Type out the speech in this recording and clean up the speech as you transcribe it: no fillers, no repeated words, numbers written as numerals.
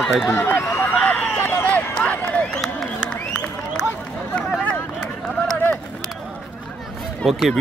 అయిపోయింది. ఓకే.